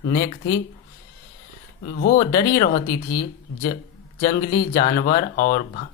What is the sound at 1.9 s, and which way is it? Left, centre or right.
Speech, left.